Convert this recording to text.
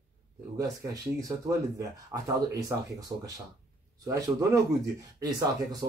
Ugaaskaa sheegaysa horta waa la dilaa, hataa adu Ciise halkay kasoo gashaa? Su-aasha doonaa ku weydiiye, Ciise halkay kasoo.